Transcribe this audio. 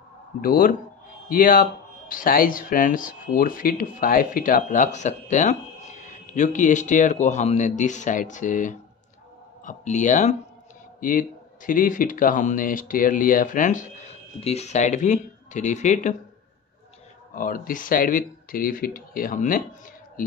Door. ये आप size friends 4 feet 5 feet आप रख सकते हैं, जो कि स्टेयर को हमने this side से अप लिया। ये 3 फीट का हमने स्टेयर लिया है friends. This side भी 3 फीट और this side भी 3 फीट ये हमने।